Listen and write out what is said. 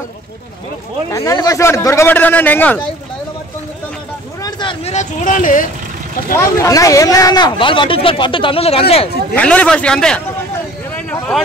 తన్నండి first వాడు దొరకబడ్డదనండి, ఏం కాదు. చూడండి సార్, మీరే చూడండి. అన్న ఏం లేదన్న, వాళ్ళు పట్టించుకోరు, పట్టు తన్నులు అంతే, తన్నులు ఫస్ట్ అంతే.